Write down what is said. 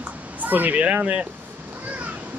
Sponiewierane.